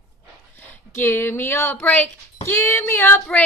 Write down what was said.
Give me a break. Give me a break.